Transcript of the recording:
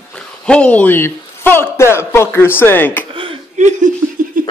Holy fuck, that fucker sank!